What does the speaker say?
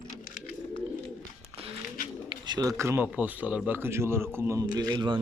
Şöyle kırma postalar bakıcı olarak kullanılıyor. Elvan.